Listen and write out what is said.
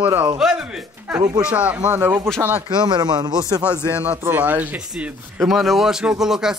Moral. Oi, bebê. Eu vou puxar, mano, eu vou puxar na câmera, mano, você fazendo a trollagem. Mano, eu acho que eu vou colocar.